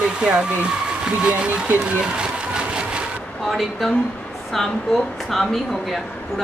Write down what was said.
लेके आ गई बिरयानी के लिए। और एकदम शाम को शाम ही हो गया पूरा।